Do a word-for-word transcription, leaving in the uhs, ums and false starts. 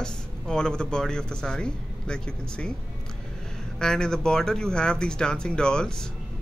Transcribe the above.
All over the body of the sari, like you can see. And in the border you have these dancing dolls.